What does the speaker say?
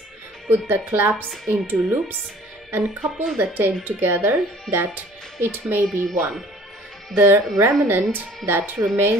Put the clasps into loops and couple the tent together that it may be one. The remnant that remains.